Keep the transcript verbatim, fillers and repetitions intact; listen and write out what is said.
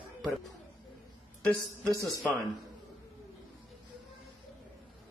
Put a, this, this is fun.